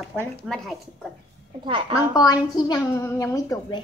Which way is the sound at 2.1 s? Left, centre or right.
Centre.